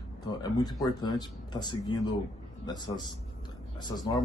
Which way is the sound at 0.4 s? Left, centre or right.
Centre.